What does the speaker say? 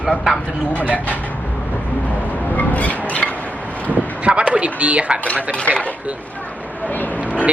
เราตำจนรู้หมดแล้ว ถ้าวัตถุดิบดีอะค่ะแต่มันจะมีแค่กว่าครึ่ง